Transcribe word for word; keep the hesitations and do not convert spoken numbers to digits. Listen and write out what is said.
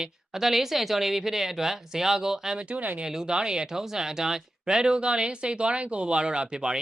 အသက်လေးဆယ်ကျော်နေပြီဖြစ်တဲ့အတွက်ဇရာကိုအံမတုနိုင်တဲ့လူသားတွေရဲ့ထုံးစံအတိုင်းရန်ဒိုကလည်းစိတ်သွားတိုင်းကိုမပါတော့တာဖြစ်ပါတယ်။